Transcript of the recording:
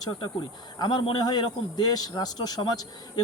একটা করি। আমার মনে হয় এরকম দেশ, রাষ্ট্র, সমাজ।